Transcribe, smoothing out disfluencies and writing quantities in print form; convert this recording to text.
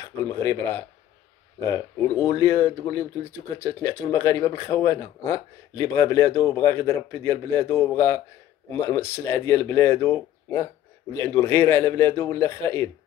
حق المغرب راه. واللي تقول لي وليتو كتنعتوا المغاربة بالخوانه، ها اللي بغى بلادو بغى غير ربي ديال بلادو، بغى السلعة ديال بلادو، ها واللي عنده الغيرة على بلادو ولا خائن.